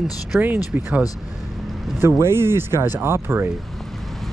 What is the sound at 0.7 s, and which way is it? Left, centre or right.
Speech, centre.